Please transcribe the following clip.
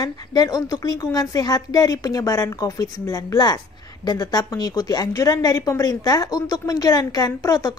Dan untuk lingkungan sehat dari penyebaran COVID-19, dan tetap mengikuti anjuran dari pemerintah untuk menjalankan protokol.